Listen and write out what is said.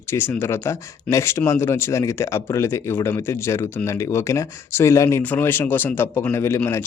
చేసిన తర్వాత next month నుంచి దానికైతే అప్రూవల్ అయితే ఇవ్వడం అయితే జరుగుతుందండి. ఓకేనా? సో ఇలాంటి ఇన్ఫర్మేషన్ కోసం తప్పకుండా వెళ్ళి మన